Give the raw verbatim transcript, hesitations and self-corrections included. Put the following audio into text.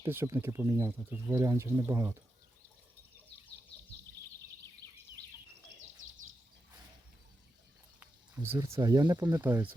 Підшипники поміняти, тут варіантів небагато. Озерця. Я не пам'ятаю цього.